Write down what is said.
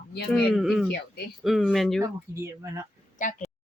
ยังแม่นติดเขียวติ อืมแม่นอยู่ ต้องขี้เดียดมันเนาะ จัก